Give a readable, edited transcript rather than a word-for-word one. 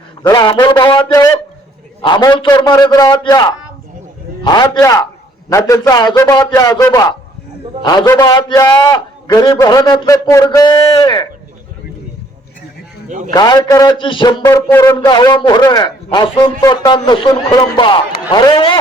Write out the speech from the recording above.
जरा अमोल भाऊ आत या हो. अमोल चोरमारे जरा आत या, आत या ना. त्यांचा आजोबा आत या, आजोबा, आजोबा आत या. गरीब घराण्यातलं पोरग. काय करायची 100 पोरण गावा मोहर, असून तोटा नसून खोळंबा. अरे वा.